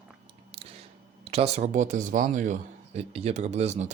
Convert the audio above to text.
Час роботи з ванною є приблизно.